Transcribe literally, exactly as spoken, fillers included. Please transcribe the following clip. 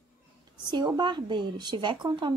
Se o barbeiro estiver contaminado,